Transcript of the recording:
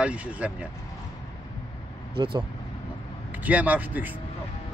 Się ze mnie. Że co? Gdzie masz tych...